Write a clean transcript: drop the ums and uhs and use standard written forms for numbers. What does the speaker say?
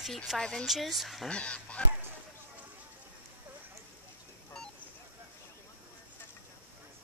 Feet 5 inches. All right.